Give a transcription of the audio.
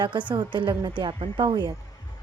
कसं होतं लग्न ते आपण पाहूयात.